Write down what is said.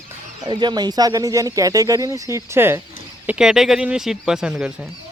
અને જે મહીસાગરની જેની કેટેગરીની સીટ છે એ કેટેગરીની સીટ પસંદ કરશે.